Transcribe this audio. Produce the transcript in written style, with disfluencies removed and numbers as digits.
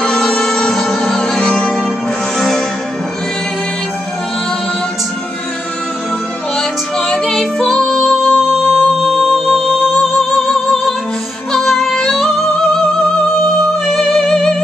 Without you, what are they for? I owe.